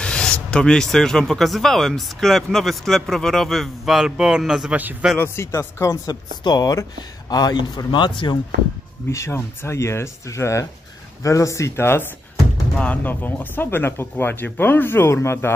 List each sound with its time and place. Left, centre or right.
0.0 s speech: centre
4.6 s a man's voice: right
5.2 s speech: left
6.0 s a man's voice: left
9.1 s speech: left
12.7 s speech: centre; by 15.5 s left